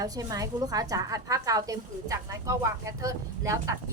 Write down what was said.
ใช่ไหมคุณลูกค้าจ๋าอัดผ้ากาวเต็มผืนจากนั้นก็วาง pattern แล้วตัด